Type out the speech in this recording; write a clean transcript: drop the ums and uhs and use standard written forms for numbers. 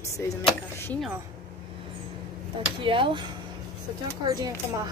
Vocês a minha caixinha, ó. Tá aqui ela. Isso aqui é uma cordinha que eu amarro.